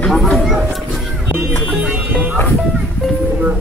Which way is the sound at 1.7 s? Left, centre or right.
Right.